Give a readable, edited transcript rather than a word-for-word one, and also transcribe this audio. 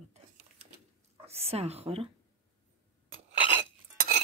Сахар.